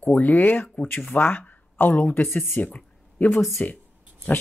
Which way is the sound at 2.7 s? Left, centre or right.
Left.